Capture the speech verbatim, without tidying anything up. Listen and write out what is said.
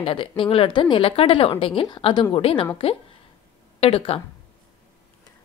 നിങ്ങളടുത്ത് നിലക്കടല ഉണ്ടെങ്കിൽ അതും കൂടി നമുക്ക് എടുക്കാം.